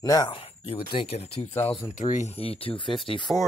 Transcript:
Now, you would think in a 2003 E250 4.